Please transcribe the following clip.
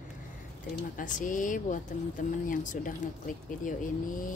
Terima kasih buat teman-teman yang sudah ngeklik video ini.